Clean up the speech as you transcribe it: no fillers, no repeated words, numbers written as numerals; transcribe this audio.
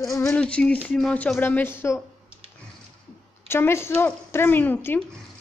Velocissimo, ci ha messo 3 minuti.